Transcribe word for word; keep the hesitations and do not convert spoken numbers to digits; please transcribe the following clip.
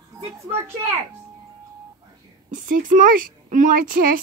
Six more chairs. Six more more chairs.